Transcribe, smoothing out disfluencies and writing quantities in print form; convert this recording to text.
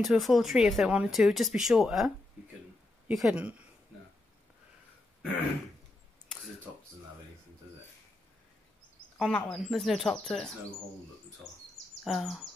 Into a full tree if they wanted to. It'd just be shorter. You couldn't. You couldn't? No. Because the top doesn't have anything, does it? On that one, there's no top to it. There's no hole at the top. Oh.